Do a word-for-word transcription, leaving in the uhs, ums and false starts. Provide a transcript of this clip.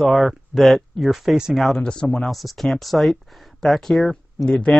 Are that you're facing out into someone else's campsite back here. And the advantage